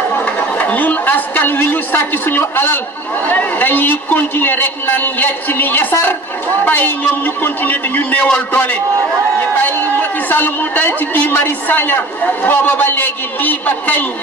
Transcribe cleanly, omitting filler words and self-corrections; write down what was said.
Ñun askan wi ñu sàcc suñu alal, dañuy continuer rek naan yàcc ni yasar, bàyyi ñoom ñu continuer di ñu néewal doole. Ñu bàyyi Macky Sall mu dal ci Guy Marius Sagna booba ba léegi lii ba kañ?